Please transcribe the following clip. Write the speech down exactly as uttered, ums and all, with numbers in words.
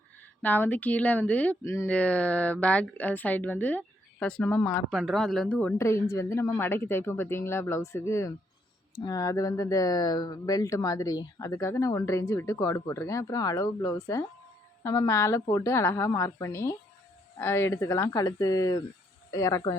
நான் வந்து கீழே வந்து இந்த பேக் சைடு வந்து ஃபஸ்ட் நம்ம மார்க் பண்ணுறோம். அதில் வந்து ஒன்றரை இன்ச் வந்து நம்ம மடக்கி தைப்போம் பார்த்தீங்களா ப்ளவுஸுக்கு, அது வந்து இந்த பெல்ட்டு மாதிரி, அதுக்காக நான் ஒன்றரை இன்ச்சு விட்டு கோடு போட்டிருக்கேன். அப்புறம் அளவு ப்ளவுஸை நம்ம மேலே போட்டு அழகாக மார்க் பண்ணி எடுத்துக்கலாம். கழுத்து இறக்கம்.